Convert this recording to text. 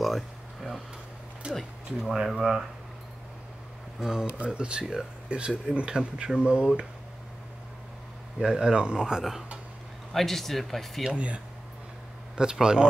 Yeah. Really? Do you want to? Let's see. Is it in temperature mode? Yeah, I don't know how to. I just did it by feel. Yeah. That's probably more.